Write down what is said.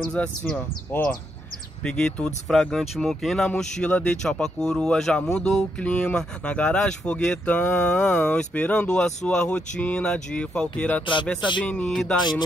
Menos assim, ó. Ó. Peguei todos fragantes, moquei na mochila, dei tchau pra coroa, já mudou o clima. Na garagem foguetão, esperando a sua rotina. De falqueira atravessa a avenida, indo.